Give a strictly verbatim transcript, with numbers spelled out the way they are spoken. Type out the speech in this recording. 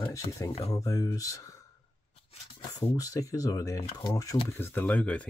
I actually think, are those full stickers or are they only partial? Because the logo thing.